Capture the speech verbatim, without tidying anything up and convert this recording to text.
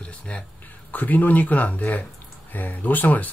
ですね。首の肉なんで、えー、どうしてもです。